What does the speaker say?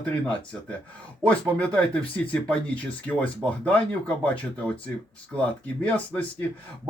13. Ось, пам'ятаєте, всі ці панічні, ось Богданівка, бачите, оці складки місності.